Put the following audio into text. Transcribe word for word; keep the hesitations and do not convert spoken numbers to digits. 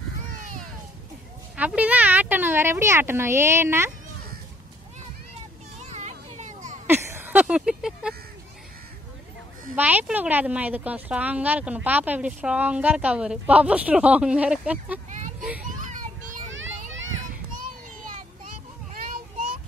அப்படிதான் ஆட்டணும், வேற எப்படி ஆட்டணும்? ஏன்னா பயப்படக்கூடாதும்மா, இதுக்கும் ஸ்ட்ராங்காக இருக்கணும். பாப்பா எப்படி ஸ்ட்ராங்காக இருக்கா பாரு, பாப்பா ஸ்ட்ராங்காக இருக்கா.